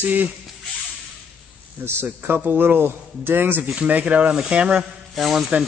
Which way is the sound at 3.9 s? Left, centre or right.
Right.